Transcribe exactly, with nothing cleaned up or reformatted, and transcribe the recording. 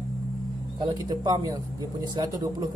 Kalau kita pump yang dia punya seratus dua puluh ke.